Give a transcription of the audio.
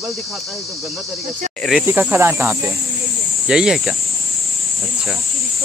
दिखाता है एकदम गंदा तरीका। रेती का खदान कहाँ पे है? यही है क्या? अच्छा।